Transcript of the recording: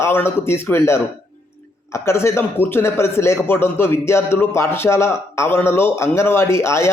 ఆవరణకు తీసుకువెళ్లారు. అక్కడ సైతం కూర్చునే పరిస్థితి లేకపోవడంతో విద్యార్థులు పాఠశాల ఆవరణలో అంగన్వాడీ ఆయా.